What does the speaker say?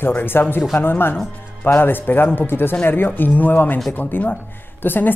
Que lo revisara un cirujano de mano para despegar un poquito ese nervio y nuevamente continuar. Entonces, en